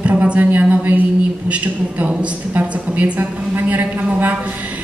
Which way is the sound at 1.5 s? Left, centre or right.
Right.